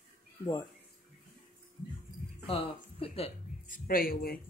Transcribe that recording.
What? Put that spray away.